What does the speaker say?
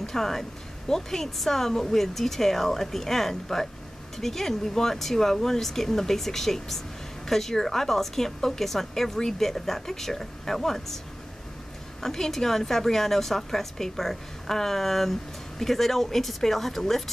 Time. We'll paint some with detail at the end, but to begin, we want to just get in the basic shapes, because your eyeballs can't focus on every bit of that picture at once. I'm painting on Fabriano soft press paper because I don't anticipate I'll have to lift